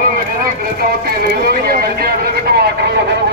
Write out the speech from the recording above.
3 kilo हरियां मिर्चां, अदरक, टमाटर, लहसुन।